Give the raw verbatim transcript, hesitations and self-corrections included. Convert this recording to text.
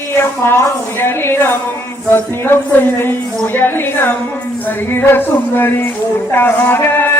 அம்மா முயலினமும் ரத்தினம் தைதை முயலினமும் வருகிற சுந்தரி கூட்டமாக.